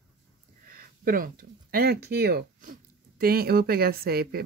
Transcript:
Pronto. Aí aqui, ó, tem, eu vou pegar a sépia.